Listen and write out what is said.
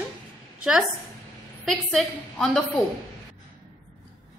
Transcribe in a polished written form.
Just fix it on the phone.